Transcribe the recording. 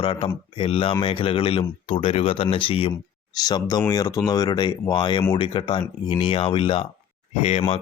പോരാട്ടം എല്ലാ മേഖലകളിലും തുടരുക തന്നെ ചെയ്യും. ശബ്ദമുയർത്തുന്നവരുടെ വായ മൂടിക്കെട്ടാൻ ഇനിയാവില്ല. ഹേമ.